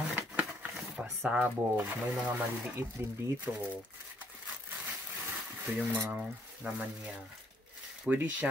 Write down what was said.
Pasabog. May mga maliliit din dito. Ito yung mga laman niya. Pwede siya.